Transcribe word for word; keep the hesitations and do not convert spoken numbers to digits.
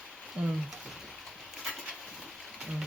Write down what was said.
Mm. Mm.